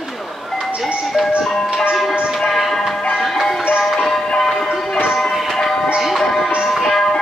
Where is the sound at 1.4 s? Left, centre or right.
Centre.